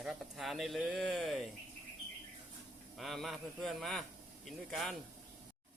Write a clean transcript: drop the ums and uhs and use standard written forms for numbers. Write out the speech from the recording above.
รับประทานได้เลย มามาเพื่อนๆมา กินด้วยกัน